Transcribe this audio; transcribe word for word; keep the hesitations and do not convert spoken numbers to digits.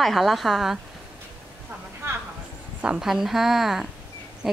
ไหร่คะราคา สามพันห้าค่ะ สามพันห้า